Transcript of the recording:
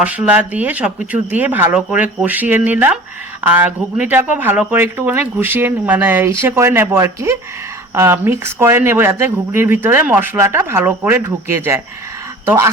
মশলা দিয়ে সব কিছু দিয়ে ভালো করে কষিয়ে নিলাম। আর ঘুগনিটাকেও ভালো করে একটু মানে ঘুষিয়ে মানে ইসে করে নেবো আর কি, মিক্স করে নেবো যাতে ঘুগনির ভিতরে মশলাটা ভালো করে ঢুকে যায়। তো।